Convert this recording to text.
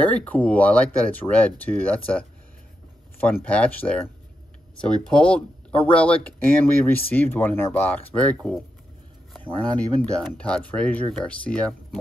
Very cool. I like that it's red too. That's a fun patch there. So we pulled a relic and we received one in our box. Very cool. And we're not even done. Todd Frazier, Garcia,